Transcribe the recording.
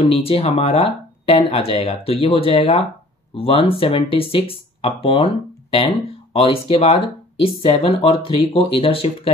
नीचे हमारा 10 आ जाएगा, तो ये हो जाएगा 176/10। और इसके बाद इस 7 और 3 को इधर शिफ्ट।